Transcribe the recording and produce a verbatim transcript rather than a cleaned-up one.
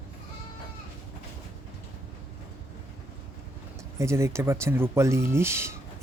এই যে দেখতে পাচ্ছেন রূপালী ইলিশ।